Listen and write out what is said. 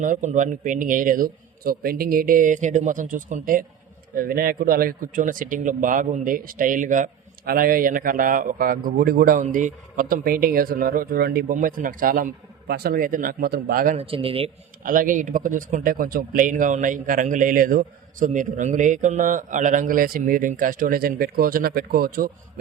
కొన్ని వాటికి పెయింటింగ్ వేయలేదు. సో పెయింటింగ్ వేసినట్టు మాత్రం చూసుకుంటే వినాయకుడు అలాగే కూర్చొని సెట్టింగ్ లో బాగుంది స్టైల్ గా. అలాగే వెనకాల ఒక గుడి కూడా ఉంది. మొత్తం పెయింటింగ్ వేస్తున్నారు చూడండి. బొమ్మ అయితే నాకు చాలా పర్సనల్ గా అయితే నాకు మాత్రం బాగా నచ్చింది ఇది. అలాగే ఇటు పక్క చూసుకుంటే కొంచెం ప్లెయిన్ గా ఉన్నాయి, ఇంకా రంగులు వేయలేదు. సో మీరు రంగులు వేయకుండా అలా రంగులు వేసి మీరు ఇంకా స్టోరేజ్ అని పెట్టుకోవచ్చు పెట్టుకోవచ్చు.